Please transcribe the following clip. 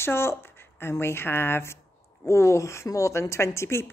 Shop, and we have more than 20 people.